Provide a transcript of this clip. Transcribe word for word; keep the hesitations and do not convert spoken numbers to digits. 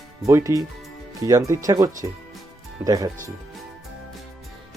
বইটি কি জানতে ইচ্ছা করছে? দেখাচ্ছি।